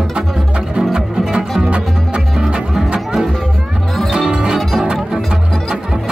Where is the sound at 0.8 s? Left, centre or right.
Centre.